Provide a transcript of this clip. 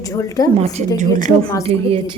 ঝোলটা মাছের ঝোলটাও ফুটে গিয়েছে।